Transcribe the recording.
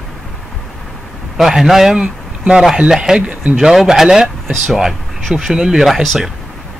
راح هنا ما راح نلحق نجاوب على السؤال. شوف شنو اللي راح يصير.